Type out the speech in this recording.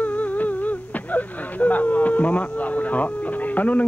Mama, ano nang